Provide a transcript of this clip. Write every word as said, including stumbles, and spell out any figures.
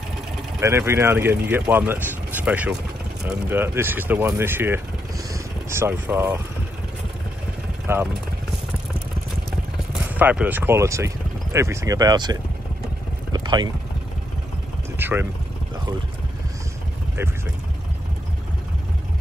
And every now and again you get one that's special, and uh, this is the one this year so far. Um, fabulous quality, everything about it, the paint, the trim, the hood, everything.